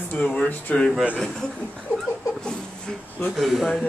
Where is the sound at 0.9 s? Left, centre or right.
Right.